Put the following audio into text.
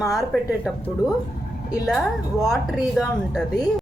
ఆరపెట్టేటప్పుడు ఇలా వాటరీగా ఉంటుంది.